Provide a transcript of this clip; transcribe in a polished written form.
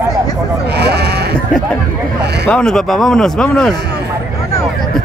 Vámonos, papá, vámonos, vámonos.